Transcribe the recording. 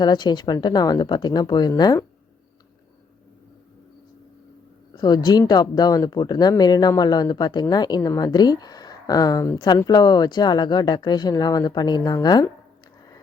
எல்லாம் சேஞ்ச் பண்ணிட்டு நான் வந்து பார்த்திங்கன்னா போயிருந்தேன். So gene top தான் வந்து போட்டிருந்தேன். மெரினா மாலில் வந்து பார்த்திங்கன்னா இந்த மாதிரி சன்ஃப்ளவர் வச்சு அழகாக டெக்கரேஷன்லாம் வந்து பண்ணியிருந்தாங்க.